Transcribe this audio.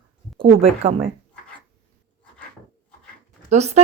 кубиками. До 100